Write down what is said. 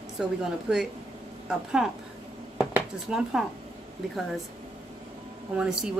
So we're going to put a pump, just one pump, because I want to see